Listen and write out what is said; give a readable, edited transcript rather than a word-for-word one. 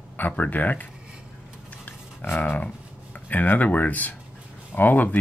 upper deck. In other words, all of